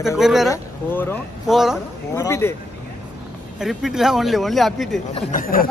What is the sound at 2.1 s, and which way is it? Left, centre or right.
Speech, centre.